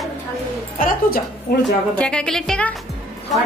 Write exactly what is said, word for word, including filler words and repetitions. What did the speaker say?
अरे तू जा, उड़ जा। क्या करके लेटेगा?